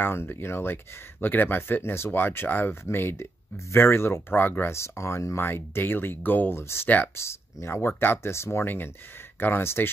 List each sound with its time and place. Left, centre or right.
0.0 s speech: left